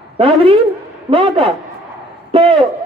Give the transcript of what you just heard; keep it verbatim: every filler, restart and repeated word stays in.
नाजरीन माँ का तो।